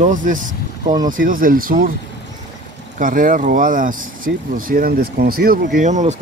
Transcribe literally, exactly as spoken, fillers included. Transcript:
Los Desconocidos del Sur, Carreras Robadas. Sí, pues sí eran desconocidos porque yo no los